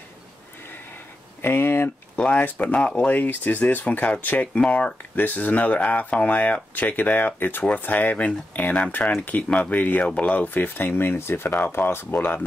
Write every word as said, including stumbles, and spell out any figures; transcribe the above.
And last but not least is this one called Checkmark. This is another iPhone app. Check it out. It's worth having. And I'm trying to keep my video below fifteen minutes if at all possible. I've